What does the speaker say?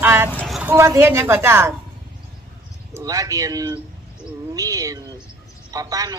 ปู่ว่าสิเฮ็ดหยังก่อนจ้า ว่าเดียนมีผ้าป่าน